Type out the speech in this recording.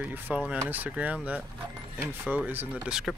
You follow me on Instagram. That info is in the description.